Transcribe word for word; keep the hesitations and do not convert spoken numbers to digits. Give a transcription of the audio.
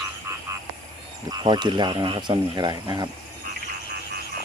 พอกินแล้วนะครับสำนีก็ได้นะครับ